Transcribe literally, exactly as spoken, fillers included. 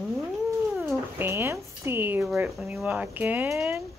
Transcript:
Ooh, fancy right when you walk in.